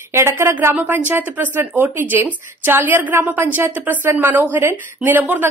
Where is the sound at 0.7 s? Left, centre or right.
Right.